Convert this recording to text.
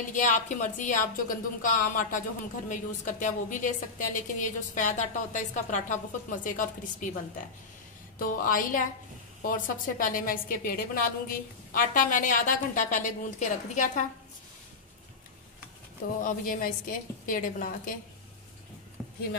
लिया, आपकी मर्ज़ी है, आप जो गंदम का आम आटा जो हम घर में यूज़ करते हैं वो भी ले सकते हैं, लेकिन ये जो सफ़ेद आटा होता है इसका पराठा बहुत मज़े का और क्रिस्पी बनता है। तो ऑयल है और सबसे पहले मैं इसके पेड़े बना लूँगी। आटा मैंने आधा घंटा पहले गूंद के रख दिया था, तो अब ये मैं इसके पेड़े बना के फिर मैं।